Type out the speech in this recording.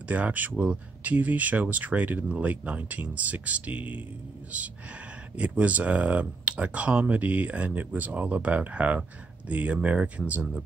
The actual TV show was created in the late 1960s. It was a comedy, and it was all about how the Americans and the